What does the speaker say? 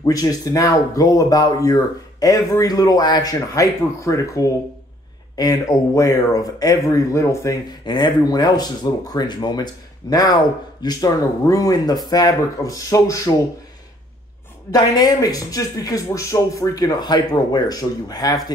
Which is to now go about your every little action hypercritical and aware of every little thing and everyone else's little cringe moments. Now you're starting to ruin the fabric of social dynamics just because we're so freaking hyper aware. So you have to